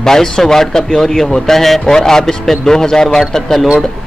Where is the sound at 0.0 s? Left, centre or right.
Centre.